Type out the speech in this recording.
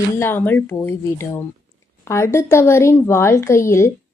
இல்லாமல் போய்விடும். அடுத்தவரின் வாழ்க்கையில்.